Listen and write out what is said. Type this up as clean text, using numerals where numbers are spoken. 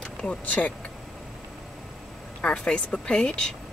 We'll check our Facebook page.